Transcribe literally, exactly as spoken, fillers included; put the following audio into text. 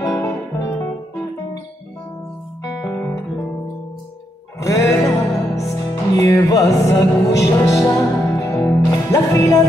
Velas, nievas a Cuyaya, la fila.